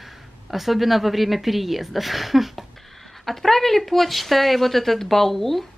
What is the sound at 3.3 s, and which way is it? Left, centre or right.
Speech, centre.